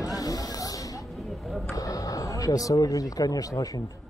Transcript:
Сейчас все выглядит, конечно, очень